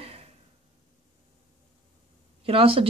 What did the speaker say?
You can also